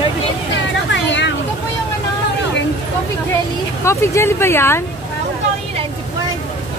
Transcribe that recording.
Ito po yung ano, coffee jelly. Coffee jelly ba yan?